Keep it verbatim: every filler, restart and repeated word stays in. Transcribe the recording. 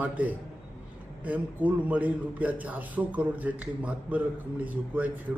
માટે એમ કુલ મળીને રૂપિયા ચારસો કરોડ જેટલી માતબર રકમની જોગવાઈ ખેડૂત.